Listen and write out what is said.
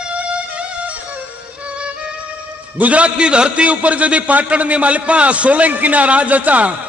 ગુજરાતની ધરતી ઉપર જદી પાટણની માલિપા સોલંકીના રાજ હતા.